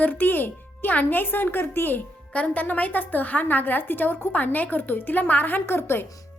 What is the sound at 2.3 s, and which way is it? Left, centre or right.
A woman's voice, left.